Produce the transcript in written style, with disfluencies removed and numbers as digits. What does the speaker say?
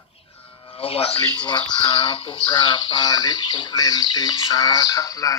Vārivahā pūrā paripūrenti sāgaraṃ,